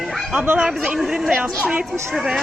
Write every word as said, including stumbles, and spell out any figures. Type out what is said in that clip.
Ablalar bize indirim de yaptı. yetmiş liraya.